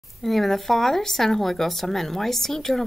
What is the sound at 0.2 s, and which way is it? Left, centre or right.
Speech, centre.